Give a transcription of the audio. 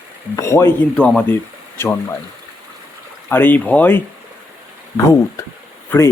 ভয় কিন্তু আমাদের জন্মায়। আর এই ভয় ভূত, প্রেত।